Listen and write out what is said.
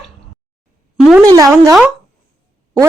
3 லவங்கம்,